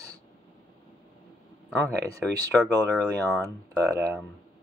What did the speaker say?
Okay, so he struggled early on, but